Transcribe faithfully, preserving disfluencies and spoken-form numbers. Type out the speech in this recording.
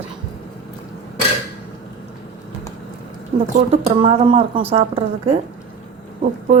இந்த கூட்டு பிரமாதமாக இருக்கும் சாப்பிட்றதுக்கு. உப்பு.